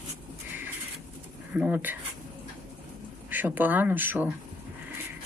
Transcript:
Ну от, що погано, що.